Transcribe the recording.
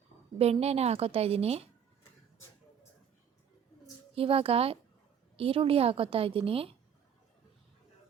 ಬೆಣ್ಣೆನ ಹಾಕೋತಾ ಇದ್ದೀನಿ. ಇವಾಗ ಈರುಳ್ಳಿ ಹಾಕೋತಾ ಇದ್ದೀನಿ.